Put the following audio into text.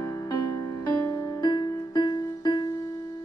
(no speech)